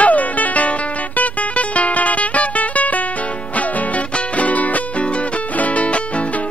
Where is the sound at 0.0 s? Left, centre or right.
Left.